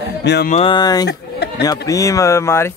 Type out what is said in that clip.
Minha mãe, minha prima, Mari.